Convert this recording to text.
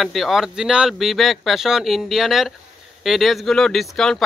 Original বিবেক fashion ইন্ডিয়ানের এই ড্রেসগুলো discount.